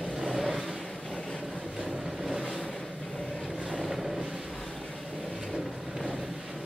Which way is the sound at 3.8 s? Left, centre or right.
Centre.